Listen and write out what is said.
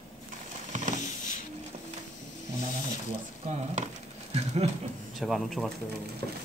나만 어디로 왔을까? 제가 안 훔쳐갔어요.